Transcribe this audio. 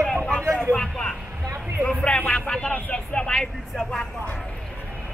Frɛ bɔ akɔ.